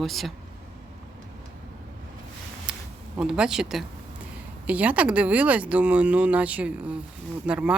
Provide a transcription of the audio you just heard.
От бачите? Я так дивилась, думаю, ну, наче нормально.